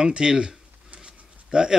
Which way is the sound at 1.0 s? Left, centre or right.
Right.